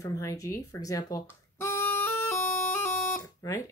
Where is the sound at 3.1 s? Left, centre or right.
Left.